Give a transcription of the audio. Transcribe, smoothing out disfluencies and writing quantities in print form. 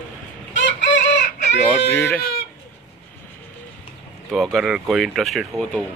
ये और ब्रीड है, तो अगर कोई इंटरेस्टेड हो तो।